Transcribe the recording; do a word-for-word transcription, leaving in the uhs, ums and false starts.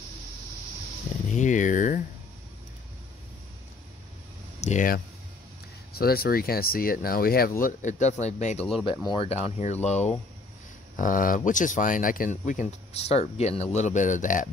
And here, yeah. So that's where you kinda see it now. We have it definitely made a little bit more down here low, uh, which is fine. I can we can start getting a little bit of that.